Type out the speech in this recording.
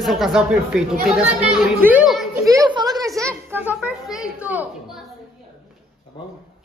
É um casal perfeito, não tem dessa de Murilo. Viu? Viu? Falou que nós é casal perfeito. Tá bom?